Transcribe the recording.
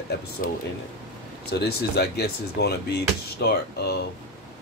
Episode in it. So this is, I guess, is going to be the start of.